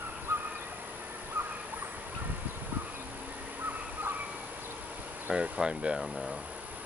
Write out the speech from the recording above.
I gotta climb down now.